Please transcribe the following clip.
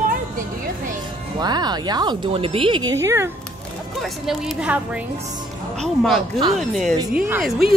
Then do your thing. Wow, y'all doing the big in here. Of course, and then we even have rings. Oh my goodness. Yes, we